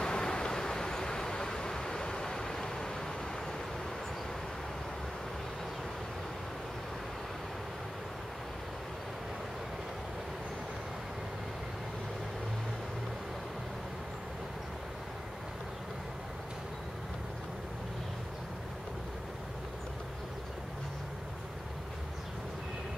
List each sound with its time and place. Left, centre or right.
0.0 s vehicle: left